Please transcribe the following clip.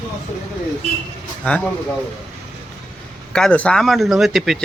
కాదు, సామాన్లు నువ్వే తెప్పించే.